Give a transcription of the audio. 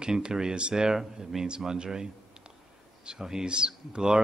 Kinkari is there, it means Manjari. So he's glorified.